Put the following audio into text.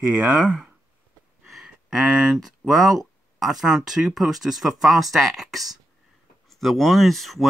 Here. And, well, I found two posters for FastX. The one is